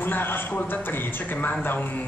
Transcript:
Una ascoltatrice che manda un